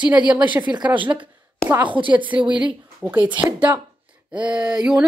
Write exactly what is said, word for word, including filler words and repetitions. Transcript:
ناديه الله يشافي لك راجلك. طلع اخوتي هاد السريويلي وكيتحدى آه يونس.